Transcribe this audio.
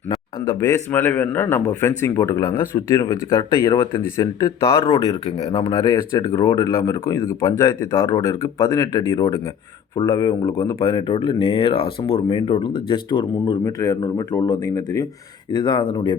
அந்த பேஸ் மேலே வேணும்னா நம்ம ஃபென்சிங் போட்டுக்கலாங்க. சுற்றிலும் ஃபென்சிங். கரெக்டாக 25 சென்ட்டு தார் ரோடு இருக்குங்க. நம்ம நிறைய எஸ்டேட்டுக்கு ரோடு இல்லாமல் இருக்கும். இதுக்கு பஞ்சாயத்து தார் ரோடு இருக்குது. 18 அடி ரோடுங்க. ஃபுல்லாகவே உங்களுக்கு வந்து 18 ரோட்டில் நேராக அசம்பூர் மெயின் ரோட்லேருந்து ஜஸ்ட் ஒரு 300 மீட்டர் 200 மீட்டர் உள்ள வந்தீங்கன்னா தெரியும். இதுதான் அதனுடைய.